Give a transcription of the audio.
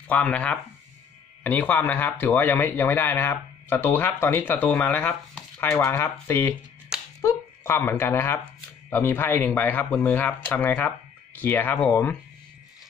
คว่ำนะครับ อันนี้คว่ำนะครับ ถือว่ายังไม่ได้นะครับศัตรูครับ ตอนนี้ศัตรูมาแล้วครับไพ่วางครับ ตี ปุ๊บคว่ำเหมือนกันนะครับ เรามีไพ่หนึ่งใบครับบนมือครับทำไงครับเคลียร์ครับผม